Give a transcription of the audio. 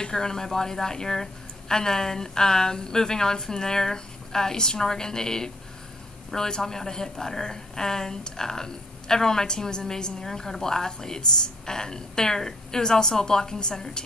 Grew into my body that year. And then moving on from there, Eastern Oregon, they really taught me how to hit better. And everyone on my team was amazing. They were incredible athletes. And it was also a blocking center team.